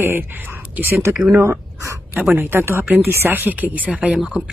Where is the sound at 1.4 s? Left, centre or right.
Right.